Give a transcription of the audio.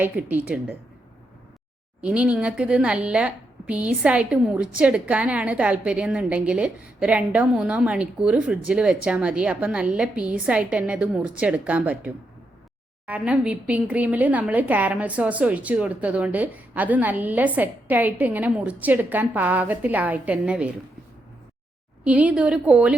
കിട്ടിയിട്ടുണ്ട്. ഇനി നിങ്ങൾക്കിത് നല്ല പീസായിട്ട് മുറിച്ചെടുക്കാനാണ് താല്പര്യം എന്നുണ്ടെങ്കിൽ 2-3 മണിക്കൂർ ഫ്രിഡ്ജിൽ വെച്ചാൽ മതി. അപ്പം നല്ല പീസായിട്ട് തന്നെ ഇത് മുറിച്ചെടുക്കാൻ പറ്റും. കാരണം വിപ്പിംഗ് ക്രീമിൽ നമ്മൾ കാരമൽ സോസ് ഒഴിച്ചു കൊടുത്തതുകൊണ്ട് അത് നല്ല സെറ്റായിട്ട് ഇങ്ങനെ മുറിച്ചെടുക്കാൻ പാകത്തിലായിട്ട് തന്നെ വരും. ഇനി ഇതൊരു കോല്